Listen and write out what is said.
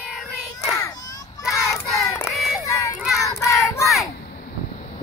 Here we come, 'cause the Roos are number one.